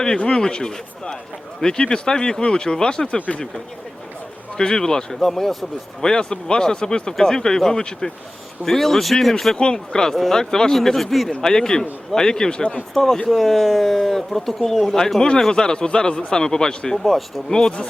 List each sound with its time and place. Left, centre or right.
0.3 s speech: centre
3.2 s speech: left
4.5 s speech: centre
5.2 s speech: centre
6.0 s speech: centre
9.6 s speech: left; by 11.3 s centre
11.3 s speech: centre
12.9 s speech: centre
17.0 s speech: centre
17.5 s speech: centre